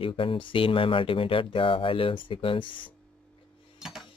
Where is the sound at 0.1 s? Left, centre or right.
Left.